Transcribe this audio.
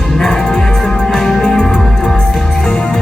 นานเนี้ยทำไมไม่รู้ตัวสักที